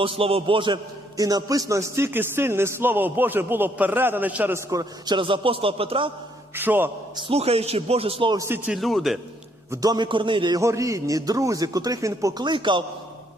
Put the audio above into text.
Слово Боже, і написано, стільки сильне Слово Боже було передане через апостола Петра, що, слухаючи Боже Слово, всі ті люди в домі Корнилія, його рідні, друзі, котрих він покликав,